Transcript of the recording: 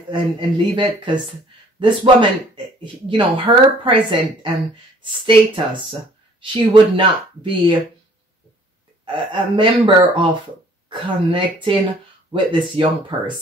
And leave it, because this woman, you know, her present and status, she would not be a member of connecting with this young person.